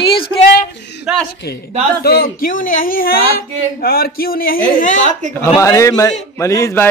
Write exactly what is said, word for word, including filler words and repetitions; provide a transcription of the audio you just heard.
बीस के दस के, तो क्यों नहीं है और क्यों नहीं है हमारे मनीष भाई।